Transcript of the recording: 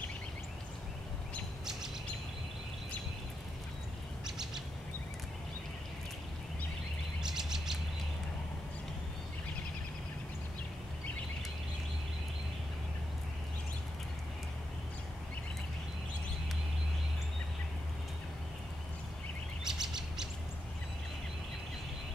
(no speech)